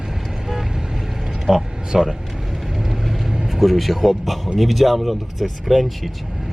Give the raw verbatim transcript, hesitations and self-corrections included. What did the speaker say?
O, sorry. Wkurzył się chłop, bo nie widziałem, że on tu chce skręcić.